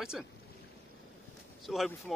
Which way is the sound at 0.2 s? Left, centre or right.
Centre.